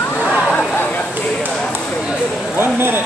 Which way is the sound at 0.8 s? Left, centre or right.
Left.